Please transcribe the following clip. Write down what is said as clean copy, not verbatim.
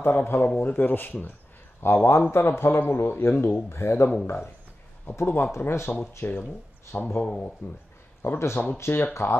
ఫలము అని పేరు వస్తుంది. ఆ అవాంతర ఫలములో ఎందు భేదం ఉండాలి, అప్పుడు మాత్రమే సముచ్చయము సంభవం అవుతుంది. కాబట్టి సముచ్చయ